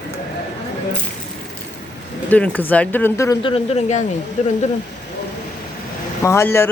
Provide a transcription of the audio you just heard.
Durun kızlar, durun durun durun durun, gelmeyin. Durun durun. Mahalle.